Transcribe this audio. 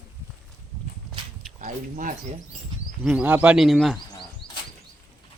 આ એની માં છે. આ પાડીની માં.